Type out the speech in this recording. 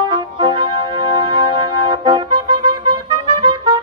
(no speech)